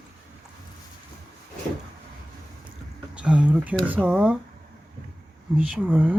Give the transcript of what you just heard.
자, 이렇게 해서 미싱을.